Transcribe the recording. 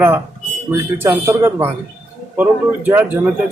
मिलिटरीच्या अंतर्गत भाग आहे, परंतु ज्या जनतेच्या.